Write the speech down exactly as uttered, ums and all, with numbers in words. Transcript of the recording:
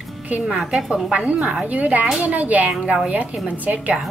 Khi mà cái phần bánh mà ở dưới đáy nó vàng rồi á, thì mình sẽ trở.